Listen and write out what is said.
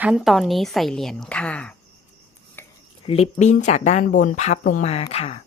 ขั้นตอนนี้ใส่เหรียญค่ะ ริบบิ้นจากด้านบนพับลงมาค่ะ